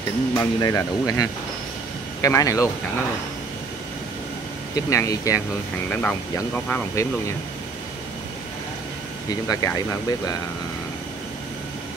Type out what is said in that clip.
Chỉnh bao nhiêu đây là đủ rồi ha. Cái máy này luôn, sẵn nó luôn. Chức năng y chang hơn thằng đám đông, vẫn có khóa bàn phím luôn nha. Khi chúng ta cài chúng ta cũng biết là.